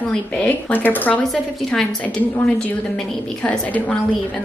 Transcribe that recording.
Big. Like I probably said 50 times, I didn't want to do the mini because I didn't want to leave and